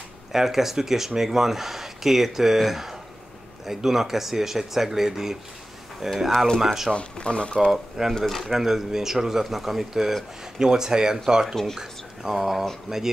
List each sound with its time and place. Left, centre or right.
0.3 s speech: centre
6.9 s speech: left
8.2 s speech: centre
8.5 s speech: centre
10.6 s speech: right
11.8 s speech: centre
12.9 s speech: right